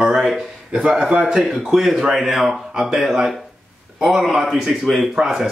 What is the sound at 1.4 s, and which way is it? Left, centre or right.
A man's voice, centre.